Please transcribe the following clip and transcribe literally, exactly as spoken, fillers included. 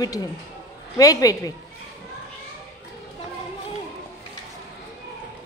It to him. Wait, wait, wait.